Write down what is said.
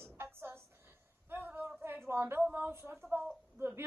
Access through the builder page while in build mode. Select the